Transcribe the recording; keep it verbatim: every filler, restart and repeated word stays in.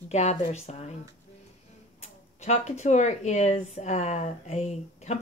Gather sign. Chalk Couture is uh, a company.